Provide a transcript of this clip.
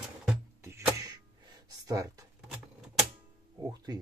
Старт. Ух ты.